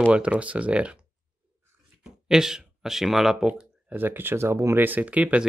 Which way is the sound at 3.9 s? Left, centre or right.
Right.